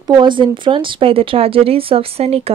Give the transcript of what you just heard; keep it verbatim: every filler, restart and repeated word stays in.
Was influenced by the tragedies of Seneca.